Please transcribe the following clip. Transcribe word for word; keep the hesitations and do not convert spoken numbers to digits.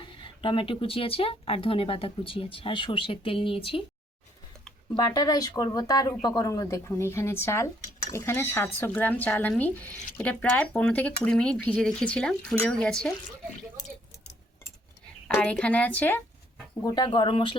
Tomato কুচি আছে আর ধনে পাতা কুচি আছে, আর সর্ষের তেল নিয়েছি। বাটার রাইস করব, তার উপকরণগুলো দেখুন। এখানে চাল, এখানে সাতশো গ্রাম চাল আমি এটা প্রায় পনেরো থেকে কুড়ি মিনিট ভিজে রেখেছিলাম, ফুলেও গেছে। আর এখানে আছে গোটা গরম মশলা।